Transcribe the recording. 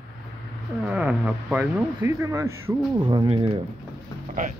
Ah, rapaz, não fica na chuva, meu. Ai.